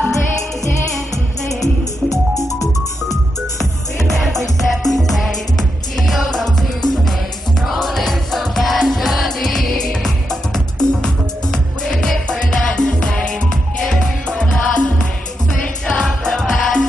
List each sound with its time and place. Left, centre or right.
4.6 s music: centre; by 16.1 s left
16.3 s music: centre